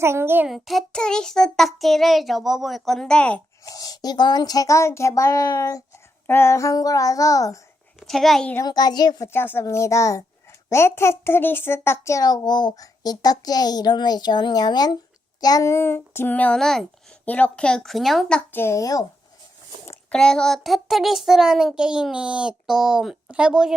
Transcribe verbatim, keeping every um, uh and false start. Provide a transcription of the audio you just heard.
생긴 테트리스 딱지를 접어볼 건데, 이건 제가 개발을 한 거라서 제가 이름까지 붙였습니다. 왜 테트리스 딱지라고 이 딱지의 이름을 지었냐면, 짠! 뒷면은 이렇게 그냥 딱지예요. 그래서 테트리스라는 게임이 또 해보신